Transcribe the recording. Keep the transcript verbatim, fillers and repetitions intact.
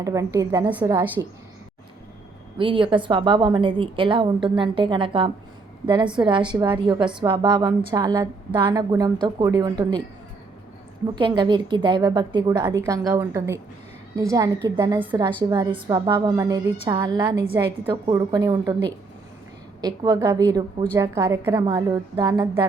అటువంటి ధనస్సు రాశి వీరి యొక్క స్వభావం అనేది ఎలా ఉంటుందంటే కనుక ధనస్సు రాశి వారి యొక్క స్వభావం చాలా దాన గుణంతో కూడి ఉంటుంది. ముఖ్యంగా వీరికి దైవభక్తి కూడా అధికంగా ఉంటుంది. నిజానికి ధనస్సు రాశి వారి స్వభావం అనేది చాలా నిజాయితీతో కూడుకొని ఉంటుంది. ఎక్కువగా వీరు పూజా కార్యక్రమాలు, దాన.